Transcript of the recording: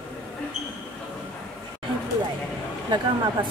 ให้เปื่อยแล้วก็มาผ